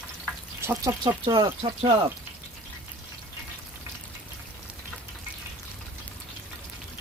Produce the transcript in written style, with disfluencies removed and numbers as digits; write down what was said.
Chop chop chop chop chop chop.